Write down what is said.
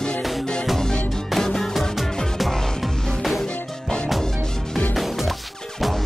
(no speech)